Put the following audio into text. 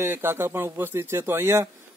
કાકા પણ ઉપસ્થિત છે. તો અહીંયા